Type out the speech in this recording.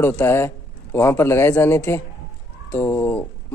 होता है वहाँ पर लगाए जाने थे। तो।